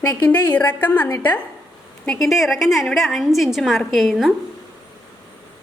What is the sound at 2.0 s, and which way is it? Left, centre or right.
A woman's voice, centre.